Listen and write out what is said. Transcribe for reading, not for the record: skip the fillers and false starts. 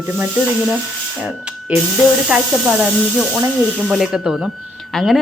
മറ്റേതിങ്ങനെ എന്റെ ഒരു കാഴ്ചപ്പാടാണ്, എനിക്ക് ഉണങ്ങിയിരിക്കും പോലെയൊക്കെ തോന്നും. അങ്ങനെ.